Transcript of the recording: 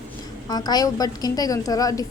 ಕಾಯಿ ಒಬ್ಬಟ್ಟಿಗಿಂತ ಇದೊಂಥರ.